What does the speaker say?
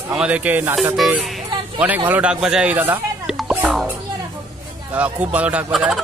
আমাদেরকে নাচাতে অনেক ভালো ঢাক বাজায় এই দাদা, দাদা খুব ভালো ঢাক বাজায়।